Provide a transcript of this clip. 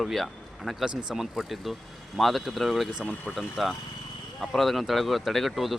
ದ್ರವ್ಯ ಹಣಕಾಸಿಗೆ ಸಂಬಂಧಪಟ್ಟಿದ್ದು, ಮಾದಕ ದ್ರವ್ಯಗಳಿಗೆ ಸಂಬಂಧಪಟ್ಟಂಥ ಅಪರಾಧಗಳನ್ನು ತಡೆಗಟ್ಟುವುದು.